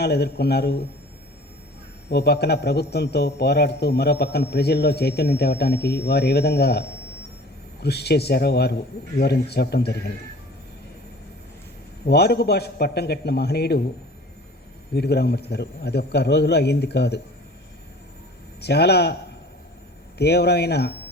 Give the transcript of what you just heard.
ఎదుర్కొన్నారు. ఓ పక్కన ప్రభుత్వంతో పోరాడుతూ మరో పక్కన ప్రజల్లో చైతన్యం తేవటానికి వారు ఏ విధంగా కృషి చేశారో వారు వివరించి చెప్పడం జరిగింది. వాడుక భాషకు పట్టం కట్టిన మహనీయుడు గిడుగు రామ్మూర్తి గారు. అది ఒక్క రోజులో అయ్యింది కాదు. చాలా తీవ్రమైన.